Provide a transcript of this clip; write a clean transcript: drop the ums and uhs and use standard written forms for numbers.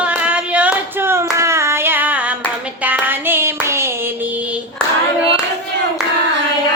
આવ્યો છું માયા મમતાને મેલી. આવ્યો છું.